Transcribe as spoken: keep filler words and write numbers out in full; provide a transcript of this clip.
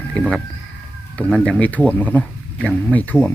เห็นไหมครับ ตรงนั้นยังไม่ท่วมนะครับเนาะยังไม่ท่วม